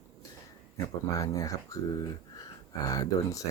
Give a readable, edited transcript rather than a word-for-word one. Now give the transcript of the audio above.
เนี่ยประมาณเนี้ยครับคือ โดนแส